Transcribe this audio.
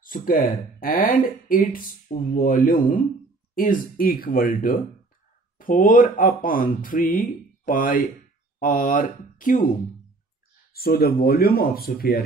Square, and its volume is equal to 4 upon 3 pi r cube. So the volume of sphere.